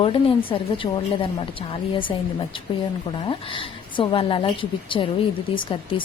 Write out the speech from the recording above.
నేను సరిగ్గా చూడలేదన్నమాట, చాలా ఇయర్స్ అయింది, మర్చిపోయాను కూడా. సో వాళ్ళు అలా చూపించారు, ఇది తీసుకు అది.